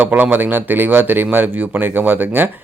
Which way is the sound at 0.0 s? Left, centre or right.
Right.